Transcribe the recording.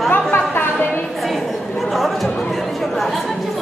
Compattatevi. Sì. No, la facciamo tutti al liceo classico.